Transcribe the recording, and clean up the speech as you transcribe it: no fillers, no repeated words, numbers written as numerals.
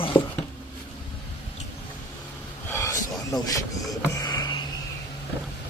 So I know she good.